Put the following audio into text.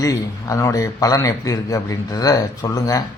அதனுடைய பலன் எப்படி இருக்குது அப்படின்றத சொல்லுங்கள்.